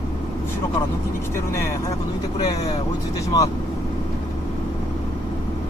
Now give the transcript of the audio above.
後ろから抜きに来てるね。早く抜いてくれ。追いついてしまう。